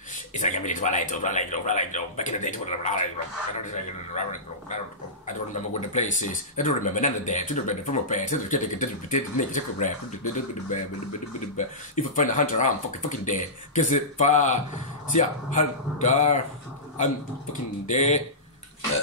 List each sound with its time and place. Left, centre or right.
0.3 s speech: left
11.5 s speech: left